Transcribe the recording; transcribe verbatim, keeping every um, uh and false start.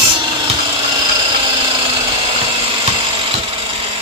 (no speech)